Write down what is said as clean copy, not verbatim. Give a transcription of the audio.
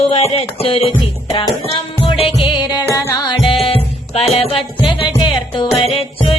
വരച്ചൊരു ചിത്രം നമ്മുടെ കേരള നാട്. പല പച്ചകൾ ചേർത്തു വരച്ചൊരു.